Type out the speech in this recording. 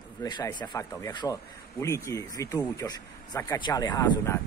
Лишається фактом. Якщо у літі звітують, ож закачали газу на